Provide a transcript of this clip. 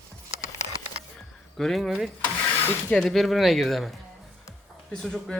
Görüyor musun bir? İki kedi birbirine girdi hemen. Bir sucuk.